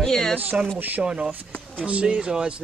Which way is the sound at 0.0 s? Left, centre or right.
Centre.